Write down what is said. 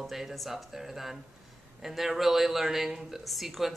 Data's up there then. And they're really learning the sequence.